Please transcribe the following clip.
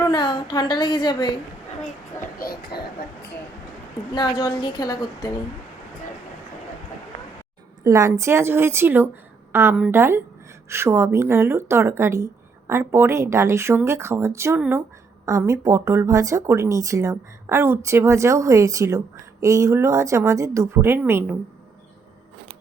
না, ঠান্ডা লেগে যাবে। আমি জল দিয়ে খেলা করছি। না, জল নিয়ে খেলা করতে নেই। লাঞ্চে আজ হয়েছিল আম ডাল, সোয়াবিন আলুর তরকারি, আর পরে ডালের সঙ্গে খাওয়ার জন্য আমি পটল ভাজা করে নিয়েছিলাম, আর উচ্ছে ভাজাও হয়েছিল। এই হলো আজ আমাদের দুপুরের মেনু।